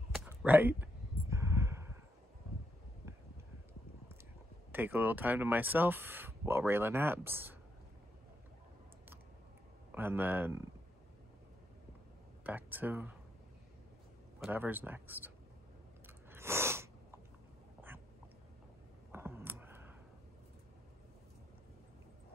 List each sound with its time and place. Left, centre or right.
0.1 s a sound: centre
4.7 s speech: centre
9.9 s speech: centre
12.4 s speech: centre
14.4 s speech: centre
16.3 s sneeze: centre
19.1 s clicking: centre